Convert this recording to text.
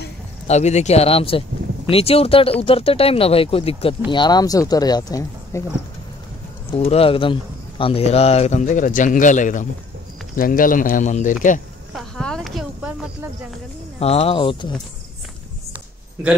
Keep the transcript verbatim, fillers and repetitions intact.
अभी देखिए आराम से नीचे उतर उतरते टाइम ना भाई कोई दिक्कत नहीं, आराम से उतर जाते हैं। देख रहे पूरा एकदम अंधेरा एकदम, देख रहे जंगल एकदम, जंगल में है मंदिर क्या, पहाड़ के ऊपर मतलब जंगल ही ना। हाँ वो तो है।